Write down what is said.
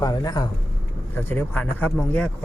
ขวาแล้วนะอ้าว เราจะเลี้ยวขวานะครับ มองแยกขวา